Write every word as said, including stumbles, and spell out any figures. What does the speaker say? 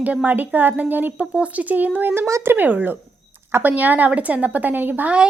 എന്റെ മടി കാരണം ഞാൻ ഇപ്പോൾ പോസ്റ്റ് ചെയ്യുന്നു എന്ന് മാത്രമേ ഉള്ളൂ. അപ്പം ഞാൻ അവിടെ ചെന്നപ്പോൾ തന്നെ എനിക്ക് ഭയങ്കര.